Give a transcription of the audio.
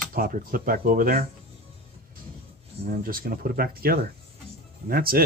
Pop your clip back over there. And I'm just going to put it back together. And that's it.